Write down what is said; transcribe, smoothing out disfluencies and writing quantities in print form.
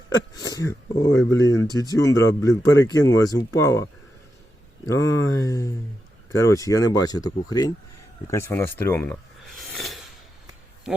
Ой, блін, чучундра, блін, перекинулась, упала. Ой. Коротше, я не бачу таку хрень. Якась вона стрьомна.